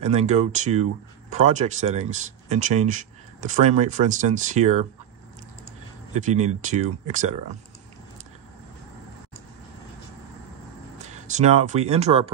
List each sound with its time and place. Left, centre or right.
0.0 s speech: right
6.1 s speech: right
11.0 s speech: right